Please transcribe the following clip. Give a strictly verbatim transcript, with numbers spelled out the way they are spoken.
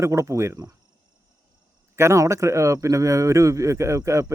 കൂടെ പോവുമായിരുന്നു. കാരണം അവിടെ പിന്നെ ഒരു.